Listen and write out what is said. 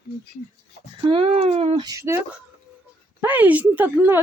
Ha, şurada yok. Ay şimdi tatlına bak.